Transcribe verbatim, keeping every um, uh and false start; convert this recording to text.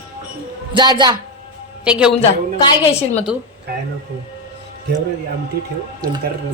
जा जा, ते घेऊन जा. काय घेशील मग तू? काय नको, ठेव रे, आमटी ठेव नंतर.